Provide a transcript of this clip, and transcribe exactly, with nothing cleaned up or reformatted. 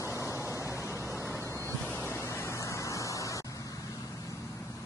(no speech)